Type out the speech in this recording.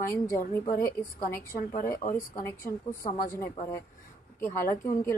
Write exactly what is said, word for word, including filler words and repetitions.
Journey पर है, इस कनेक्शन पर है और इस कनेक्शन को समझने पर है कि हालांकि उनकी।